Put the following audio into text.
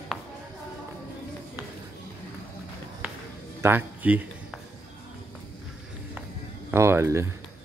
Tá aqui. Olha.